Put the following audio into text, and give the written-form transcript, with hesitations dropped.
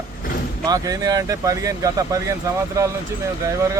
మాకేంటి అంటే గత 15 సంవత్సరాల నుంచి మేము డ్రైవర్గా.